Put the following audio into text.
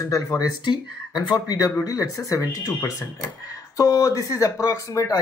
For ST, and for PWD, let's say 72 percentile. So this is approximate.